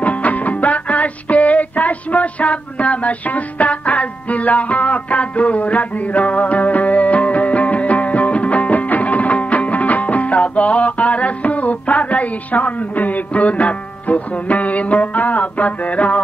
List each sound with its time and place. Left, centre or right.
0.0 s music: left